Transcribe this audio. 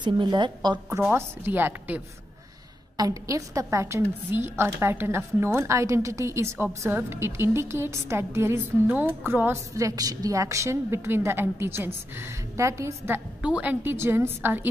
Similar or cross reactive. And if the pattern Z or pattern of non-identity is observed, it indicates that there is no cross reaction between the antigens. That is, the two antigens are